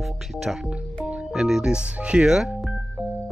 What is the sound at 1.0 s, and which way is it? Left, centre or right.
Speech, centre.